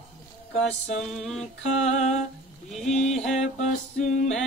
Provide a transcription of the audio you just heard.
कसम खाई है बस।